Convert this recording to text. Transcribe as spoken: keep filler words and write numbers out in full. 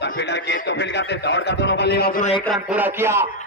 Fielder गेंद को field करते दौड़कर दोनों बल्लेबाजों ने एक रन पूरा किया।